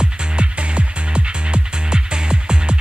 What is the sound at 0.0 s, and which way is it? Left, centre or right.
Music, right.